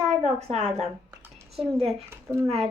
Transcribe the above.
Box aldım. Şimdi bunlar.